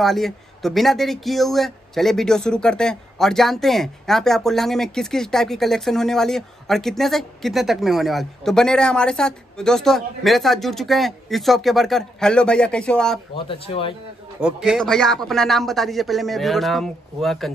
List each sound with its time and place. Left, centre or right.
0.0 s speech: centre
13.5 s speech: centre
14.4 s speech: centre